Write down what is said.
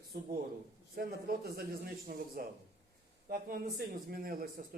Собору. Це напроти залізничного вокзалу. Так, вона не сильно змінилася з